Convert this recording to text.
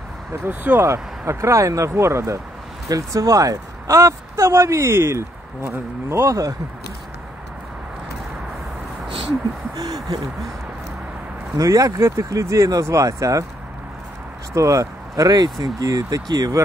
Это все окраина города. Кольцевая. Автомобиль! Много? Ну як гэтых людей назвать, а? Что рейтинги такие.